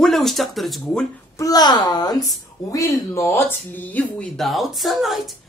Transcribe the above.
ولا واش تقدر تقول؟ Plants will not live without sunlight.